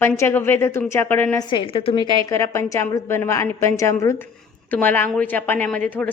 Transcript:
पंचगव्य जर तुमच्याकडे नसेल तर तुम्ही काय करा, पंचामृत बनवा आणि पंचामृत तुम्हाला आंघोळीच्या पाण्यामध्ये थोडं.